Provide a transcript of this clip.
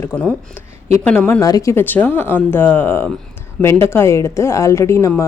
இருக்கணும். இப்போ நம்ம நறுக்கி வச்ச அந்த வெண்டைக்காயை எடுத்து ஆல்ரெடி நம்ம